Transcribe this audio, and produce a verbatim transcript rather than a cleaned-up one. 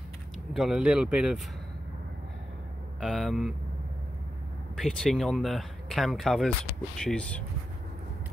Got a little bit of um, pitting on the cam covers, which is